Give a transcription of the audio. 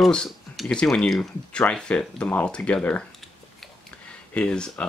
You can see when you dry fit the model together, his